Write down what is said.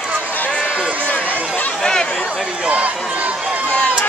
Maybe yard, 30.